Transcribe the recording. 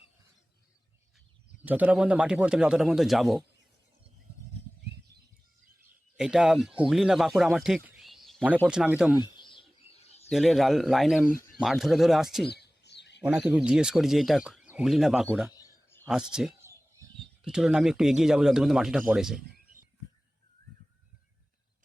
যতটা পর্যন্ত মাটি পড়ছে আমি ততটা পর্যন্ত যাব। এটা হুগলি না বাঁকুড়া আমার ঠিক মনে পড়ছে না, আমি তো রেলের লাইনে মাঠ ধরে ধরে আসছি। ওনাকে একটু জিজ্ঞেস করি যে এটা হুগলি না বাঁকুড়া আসছে। তো চলুন আমি একটু এগিয়ে যাবো যত পর্যন্ত মাটিটা পড়েছে।